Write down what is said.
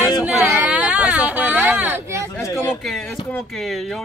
Eso fue raro. Es como que yo.